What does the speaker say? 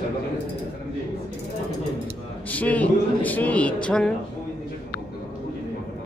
C 2000.